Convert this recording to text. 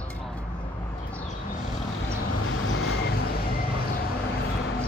(no speech)